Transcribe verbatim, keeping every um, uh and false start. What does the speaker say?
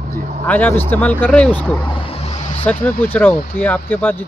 जी। आज आप इस्तेमाल कर रहे हैं उसको? सच में पूछ रहा हूँ कि आपके पास।